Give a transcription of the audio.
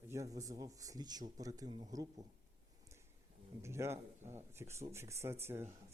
Я визивав слідчо оперативну групу для фіксації.